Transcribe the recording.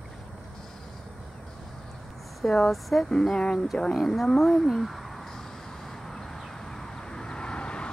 Still sitting there enjoying the morning.